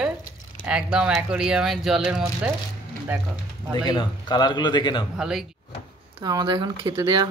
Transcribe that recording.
একদম অ্যাকোয়ারিয়ামের জলের মধ্যে দেখো, দেখে নাও কালারগুলো, দেখে নাও ভালোই। তো আমাদের এখন খেতে দেওয়া।